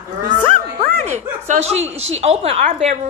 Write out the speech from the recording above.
Something burning. So she opened our bedroom.